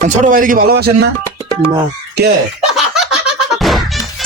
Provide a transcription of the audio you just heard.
ছোট ভাইরে কি ভালোবাসেন না? না। কে?